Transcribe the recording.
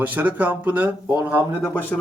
Başarı kampını 10 hamlede başarı.